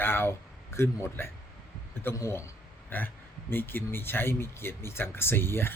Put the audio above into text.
ดาวขึ้นหมดแหละ ไม่ต้องห่วงนะ มีกินมีใช้มีเกียรติมีสังกะสีอะ